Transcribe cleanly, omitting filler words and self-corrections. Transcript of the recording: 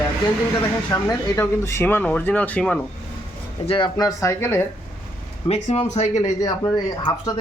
চেঞ্জিংটা দেখেন সামনের, এটাও কিন্তু শিমানো, অরিজিনাল শিমানো। এই যে আপনার সাইকেলের ম্যাক্সিমাম সাইকেলে যে আপনার এই হাফসটা।